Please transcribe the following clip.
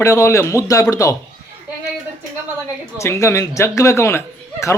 ಅಲ್ಲಿ ಮುದ್ದಾಗ್ಬಿಡ್ತಾವ. ಹೆಂಗಾಗಿದ್ರು? ಚಿಂಗಮ್ ಆದಂಗಾಗಿದ್ವು. ಚಿಂಗಮ್ ಹಿಂಗೆ ಜಗ್ಬೇಕು ಅವನ.